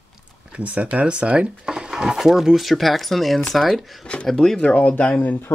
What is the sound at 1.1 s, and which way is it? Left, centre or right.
Speech, right.